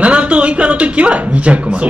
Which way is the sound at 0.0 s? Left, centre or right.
Right.